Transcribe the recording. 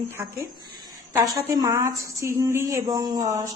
থাকে। তার সাথে মাছ, চিংড়ি এবং